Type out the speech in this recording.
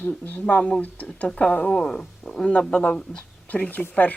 З мамою така, о, вона була в 31.